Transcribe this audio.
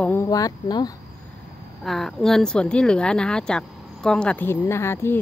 ของวัดเนาะ เงินส่วนที่เหลือนะคะจากกองกฐินนะคะที่